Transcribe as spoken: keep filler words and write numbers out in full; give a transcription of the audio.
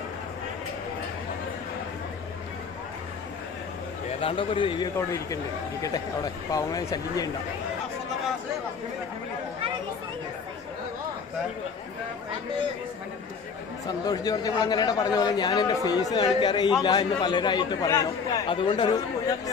ഏതാണ്ടൊക്കെ ഒരു ദേവിയൊക്കെ അവിടെ ഇരിക്കണ്ടേ, ഇരിക്കട്ടെ അവിടെ, പാവങ്ങളെ ശല്യം ചെയ്യണ്ട. സന്തോഷ് ജോർജ് കുളങ്ങരയുടെ പറഞ്ഞ പോലെ ഞാൻ എന്റെ ഫേസ് കാണിക്കാറേ ഇല്ല എന്ന് പലരായിട്ട് പറയണം. അതുകൊണ്ടൊരു.